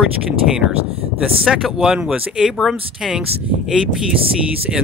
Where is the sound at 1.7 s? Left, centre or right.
Centre.